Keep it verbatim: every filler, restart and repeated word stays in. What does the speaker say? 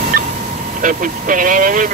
Faut que tu parles.